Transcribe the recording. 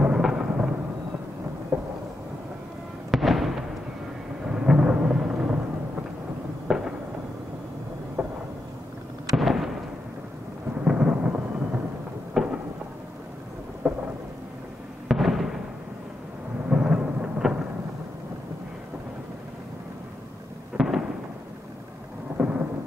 (no speech)